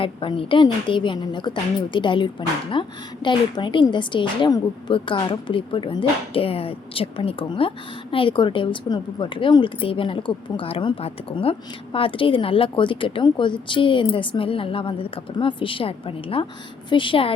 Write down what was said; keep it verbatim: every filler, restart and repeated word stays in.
Add பண்ணிவிட்டு and then தேவையான அளவுக்கு தண்ணி ஊற்றி டைல்யூட் பண்ணிடலாம். டைல்யூட் பண்ணிவிட்டு இந்த ஸ்டேஜில் உங்கள் உப்பு, காரம், புளிப்பு வந்து செக் பண்ணிக்கோங்க. நான் இதுக்கு ஒரு டேபிள் ஸ்பூன் உப்பு போட்டிருக்கேன். உங்களுக்கு தேவையான அளவுக்கு உப்பும் காரமும் பார்த்துக்கோங்க. பார்த்துட்டு இது நல்லா கொதிக்கட்டும். கொதித்து இந்த ஸ்மெல் நல்லா வந்ததுக்கப்புறமா ஃபிஷ் ஆட் பண்ணிடலாம். ஃபிஷ்ஷை ஆட்.